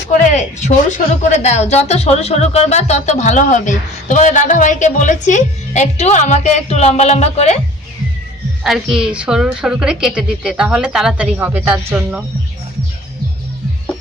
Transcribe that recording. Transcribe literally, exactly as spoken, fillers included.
করে সরু সরু করে দাও, যত সরু সরু করবা তত ভালো হবে। তোমাদের দাদা ভাইকে বলেছি একটু আমাকে একটু লম্বা লম্বা করে আর কি সরু সরু করে কেটে দিতে, তাহলে তাড়াতাড়ি হবে তার জন্য।